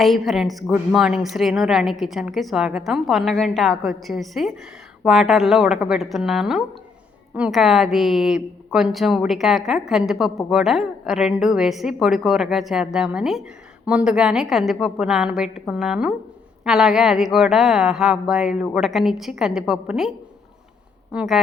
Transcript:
Hi friends, good morning. Srinu Rani కిచెన్కి స్వాగతం. పొన్నగంటి ఆకు వచ్చేసి వాటర్లో ఉడకబెడుతున్నాను. ఇంకా అది కొంచెం ఉడికాక కందిపప్పు కూడా రెండు వేసి పొడి కూరగా చేద్దామని ముందుగానే కందిపప్పు నానబెట్టుకున్నాను. అలాగే అది కూడా హాఫ్ బాయిల్ ఉడకనిచ్చి కందిపప్పుని ఇంకా.